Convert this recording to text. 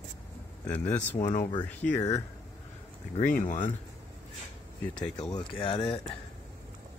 Then this one over here, the green one, if you take a look at it,